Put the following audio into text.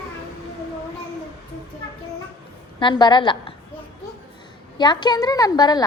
ನಾನು ಬರಲ್ಲ. ಯಾಕೆ ಅಂದರೆ ನಾನು ಬರಲ್ಲ.